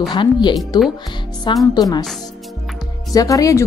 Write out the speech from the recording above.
Tuhan, yaitu Sang Tunas. Zakaria juga